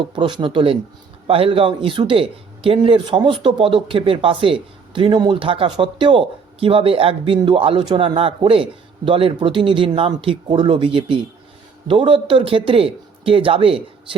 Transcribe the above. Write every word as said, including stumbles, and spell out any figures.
প্রশ্ন তোলেন। পাহেলগাঁও ইস্যুতে কেন্দ্রের সমস্ত পদক্ষেপের পাশে তৃণমূল থাকা সত্ত্বেও কিভাবে এক বিন্দু আলোচনা না করে দলের প্রতিনিধির নাম ঠিক করল বিজেপি? দৌরত্বের ক্ষেত্রে কে যাবে?